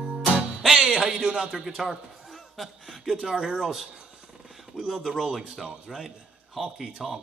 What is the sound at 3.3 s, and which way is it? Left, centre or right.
A man's voice, centre.